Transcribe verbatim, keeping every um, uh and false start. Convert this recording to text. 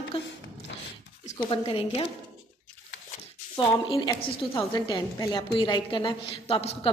आपका। इसको ओपन करेंगे आप, Form in Access two thousand ten, पहले आपको ये राइट करना है, तो आप इसको।